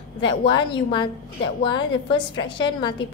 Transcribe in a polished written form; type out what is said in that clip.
That one, the first fraction multiply.